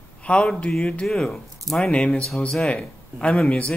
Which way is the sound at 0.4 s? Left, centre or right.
Centre.